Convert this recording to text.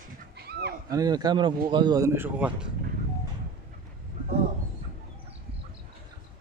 Anigana camera kugu qaadi, waadina isha ku qaad.